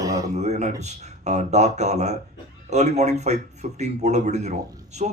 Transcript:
இருந்தது. ஏன்னா it's dark ஆல early morning 5:15 போல் விடிஞ்சிரும். ஸோ.